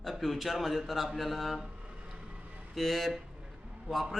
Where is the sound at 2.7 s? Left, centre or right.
Centre.